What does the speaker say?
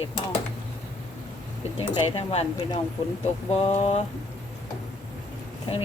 พเฮา เป็นจั่งใดทางบ้านพี่น้องฝนตกบ่ ทาง